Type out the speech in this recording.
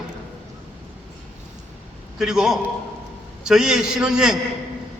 그리고 저희의 신혼여행.